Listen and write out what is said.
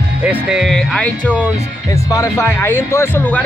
iTunes, en Spotify, ahí en todos esos lugares.